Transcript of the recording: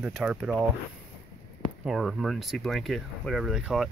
The Tarp-It-All, or emergency blanket, whatever they call it.